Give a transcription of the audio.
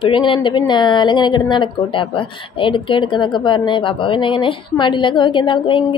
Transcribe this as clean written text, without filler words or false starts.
എപ്പോഴും ഇങ്ങനെ എന്റെ പിന്നാലെ ഇങ്ങനെ കിടന്ന് നടക്കൂട്ടോ. അപ്പോൾ എടുക്കുക എടുക്കുന്നൊക്കെ പറഞ്ഞ് അപ്പോൾ പിന്നെ ഇങ്ങനെ മടിയിലൊക്കെ വയ്ക്കുന്ന ആൾക്ക് ഭയങ്കര.